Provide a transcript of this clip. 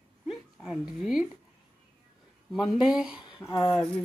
And read. Monday we